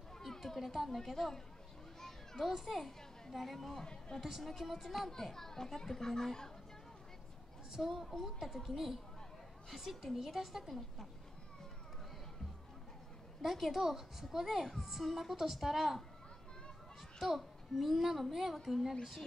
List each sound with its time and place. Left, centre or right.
0.3 s a sound: centre
0.6 s a child's voice: centre
2.0 s children playing: centre
3.3 s a child's voice: centre
3.8 s speech: left
4.2 s a woman's voice: centre
5.1 s a child's voice: centre
7.8 s a woman's voice: centre
13.4 s a child's voice: centre
17.2 s a child's voice: centre